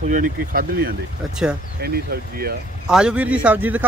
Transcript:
یعنی کہ کھادی نہیں جاندی۔ اچھا۔ اینی سبزی آ۔ آجو ویر جی، سبزی دکھا۔